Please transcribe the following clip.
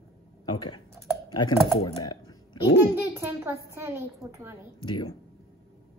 Okay. I can afford that. You can do 10 plus 10 equal 20. Deal.